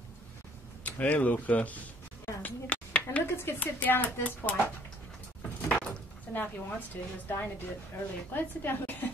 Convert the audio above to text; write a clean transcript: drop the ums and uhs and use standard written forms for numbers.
Hey, Lucas. Yeah, and Lucas can sit down at this point. So now if he wants to, he was dying to do it earlier. Go ahead, sit down.